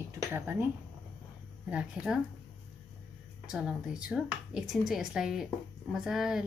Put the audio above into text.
एक टुक्रा पनि राखेर चलाउँदैछु। एकछिन चाहिँ यसलाई मजाले।